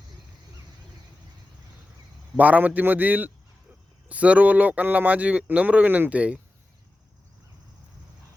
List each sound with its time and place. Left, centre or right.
2.4 s speech: centre